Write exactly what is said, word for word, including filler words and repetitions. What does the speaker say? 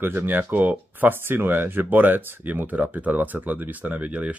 Že mě jako fascinuje, že borec, je mu teda dvacet pět let, kdybyste nevěděli.